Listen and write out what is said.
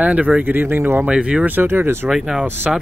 And a very good evening to all my viewers out there. It is right now Saturday.